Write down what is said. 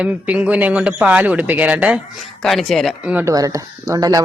പിങ്കുവിനെയും കൊണ്ട് പാല് കുടിപ്പിക്കാനാട്ടെ, കാണിച്ചു തരാം. ഇങ്ങോട്ട് വരട്ടെ. അതുകൊണ്ടല്ല.